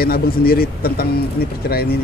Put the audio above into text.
Abang sendiri tentang ini perceraian ini?